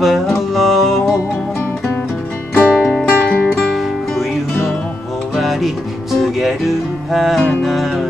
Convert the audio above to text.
Alone. 冬の終わり告げる花。